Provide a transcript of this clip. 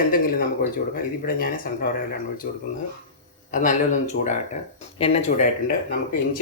എന്തെങ്കിലും നമുക്ക് ഒഴിച്ചു കൊടുക്കാം. ഇതിവിടെ ഞാൻ സൺഫ്ലവർ ഓയിലാണ് ഒഴിച്ചു കൊടുക്കുന്നത്. അത് നല്ലപോലെ ചൂടാകട്ടെ. എണ്ണ ചൂടായിട്ടുണ്ട്. നമുക്ക് ഇഞ്ചി.